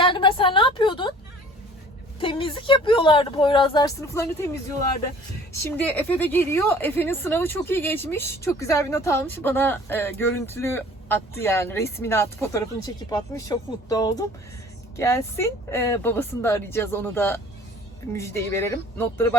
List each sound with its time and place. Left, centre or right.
0.0 s a woman's voice: centre
2.2 s a woman's voice: centre
5.6 s a woman's voice: centre